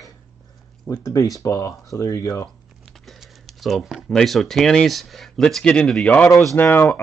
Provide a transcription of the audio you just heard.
with the baseball. So there you go. So nice Ohtanis. Let's get into the autos now.